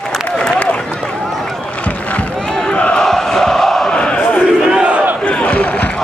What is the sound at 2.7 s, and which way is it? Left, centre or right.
Crowd, centre.